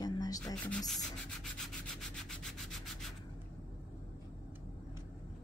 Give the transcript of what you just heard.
Najdagimiz.